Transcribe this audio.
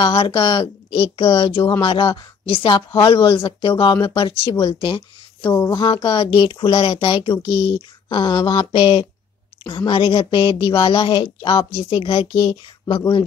बाहर का एक जो हमारा जिसे आप हॉल बोल सकते हो, गांव में पर्ची बोलते हैं, तो वहाँ का गेट खुला रहता है क्योंकि वहाँ पे हमारे घर पे दिवाला है। आप जिसे घर के भगवान।